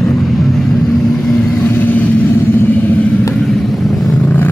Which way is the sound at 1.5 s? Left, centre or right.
Left.